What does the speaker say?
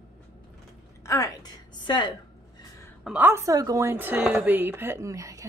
Alright, so I'm also going to be putting